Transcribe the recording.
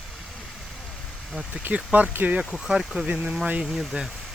А таких парків, як у Харкові, немає ніде.